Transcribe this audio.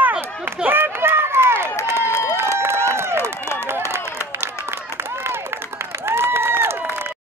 Good cut. Keep running! Come on, guys.